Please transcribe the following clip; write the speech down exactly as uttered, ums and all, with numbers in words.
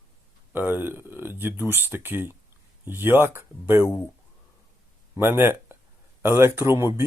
Е, дідусь такий: "Як Б У? Мене електромобіль.